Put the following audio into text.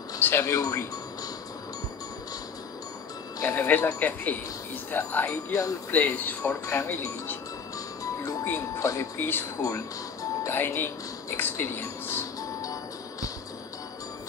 Savory. Caravela Cafe is the ideal place for families looking for a peaceful dining experience.